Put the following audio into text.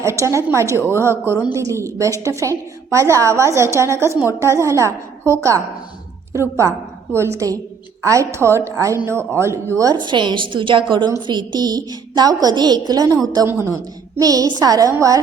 अचानक माझी ओळख करून दिली. Best friend? माझा आवाज अचानकच मोठा झाला. हो का? रुपा बोलते. I thought I know all your friends. तुझ्याकडून प्रीती नाव कधी ऐकलं नव्हतं म्हणून मी सारंवार.